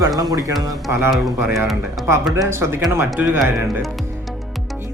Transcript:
വെള്ളം കുടിക്കണമെന്ന് പല ആളുകളും പറയാറുണ്ട്. അപ്പോൾ അവിടെ ശ്രദ്ധിക്കേണ്ട മറ്റൊരു കാര്യമുണ്ട്. ഈ